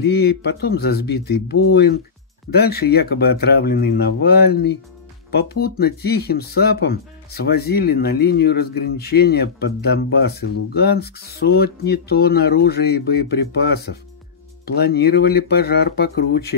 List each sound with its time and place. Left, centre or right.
0.0 s speech: left